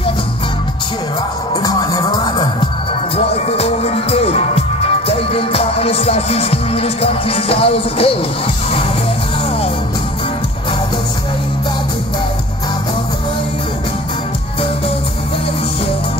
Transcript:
Cheer up, it might never happen. What if it already did? They've been cutting and slashing, screwing this country since I was a kid. I get out, I go straight back to bed. I can't find the motivation.